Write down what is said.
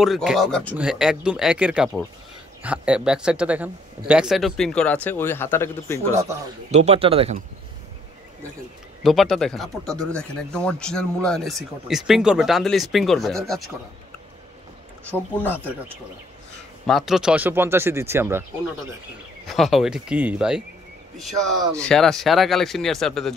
গলাও কারচুপি করা। একদম একের কাপড়। ব্যাক সাইডটা দেখেন, ব্যাক সাইডও প্রিন্ট করা আছে, ওই হাতাটা কিন্তু প্রিন্ট করা আছে। দোপাট্টাটা দেখেন, দেখেন দোপাট্টা দেখেন, কাপড়টা ধরে দেখেন, একদম অরিজিনাল মুলায়ন AC cotton. Spring করবে, টান দিলে স্প্রিং করবে। হাতের কাজ করা, সম্পূর্ণ হাতের কাজ করা। মাত্র 650-এ দিচ্ছি আমরা। অন্যটা দেখেন, ওয়াও, এটা কি ভাই, বিশাল সেরা সেরা কালেকশন নিয়ে আসছে আপনাদের।